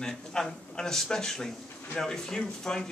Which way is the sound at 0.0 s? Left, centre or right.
Centre.